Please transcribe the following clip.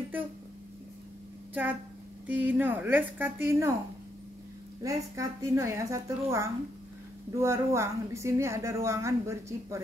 Itu Catino, Les Catino. Les Catino ya, satu ruang, dua ruang. Di sini ada ruangan berciper.